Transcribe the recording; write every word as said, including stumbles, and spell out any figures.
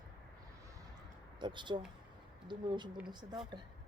Так що, думаю, що буде все добре.